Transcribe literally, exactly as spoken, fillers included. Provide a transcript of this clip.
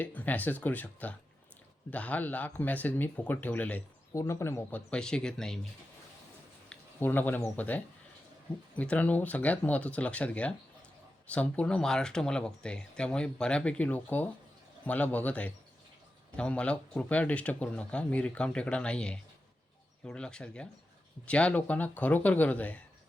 Message करू शकता. दहा लाख मेसेज मी फुकट ठेवलेले आहेत, पूर्णपणे मोफत, पैसे घेत नाही मी, पूर्णपणे मोफत आहे. मित्रांनो, सगळ्यात महत्त्वाचं लक्षात घ्या, संपूर्ण महाराष्ट्र मला बघते, त्यामुळे बऱ्यापैकी लोक मला बघत आहेत. त्यामुळे मला कृपया डिस्टर्ब करू नका, मी रिकाम टेकडा नाही आहे, एवढं लक्षात घ्या. ज्या लोकांना खरोखर गरज आहे.